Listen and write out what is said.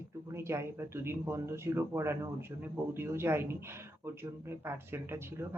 একটুখানি যাই, এবার দুদিন বন্ধ ছিল পড়ানো, ওর জন্যে বৌদিও যায়নি, ওর জন্যে পার্সেলটা ছিল।